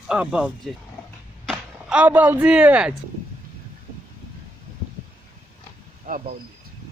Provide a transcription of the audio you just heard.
Обалдеть. Обалдеть! Обалдеть.